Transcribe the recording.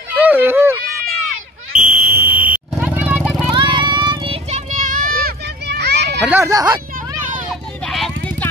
हट जा, हट जा, हट।